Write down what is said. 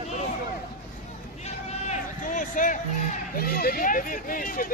Катюша! Давид, Давид, Давид, нижче.